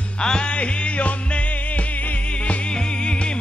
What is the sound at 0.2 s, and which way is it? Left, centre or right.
Music, left.